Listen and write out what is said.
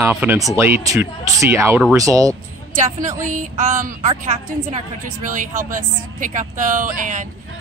Confidence late to see out a result? Definitely. Our captains and our coaches really help us pick up, though, and